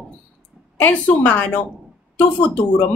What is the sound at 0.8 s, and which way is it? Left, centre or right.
Speech, left.